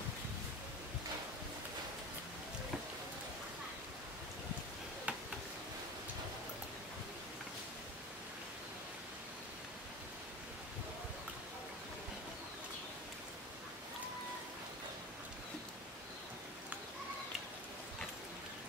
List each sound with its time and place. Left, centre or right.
5.1 s tick-tock: centre